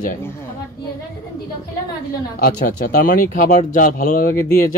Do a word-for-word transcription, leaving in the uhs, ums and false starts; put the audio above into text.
যায়। খাবার দিয়ে যায়, যেদিন দিল খেলো, না দিল না। আচ্ছা আচ্ছা, তার মানে খাবার যা ভালো লাগে দিয়ে যায়।